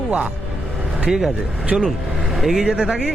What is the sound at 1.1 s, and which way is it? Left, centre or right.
Speech, centre.